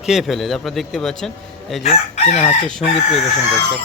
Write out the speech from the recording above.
খেয়ে ফেলে। আপনারা দেখতে পাচ্ছেন এই যে চীনা হাঁসটির সঙ্গীত পরিবেশন করছে।